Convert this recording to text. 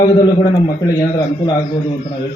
ಭಾಗದಲ್ಲೂ ಕೂಡ ನಮ್ಮ ಮಕ್ಕಳಿಗೆ ಏನಾದರೂ ಅನುಕೂಲ ಆಗ್ಬೋದು ಅಂತ ನಾವು.